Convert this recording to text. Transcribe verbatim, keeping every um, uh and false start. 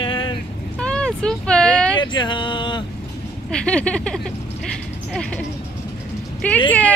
Super. Take care, Jahan. Take care.